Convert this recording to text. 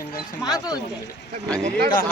మాకు ఉంది.